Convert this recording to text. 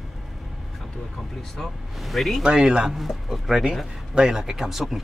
Come to a complete stop. Ready? Đây là ready. Đây là cái cảm xúc mình.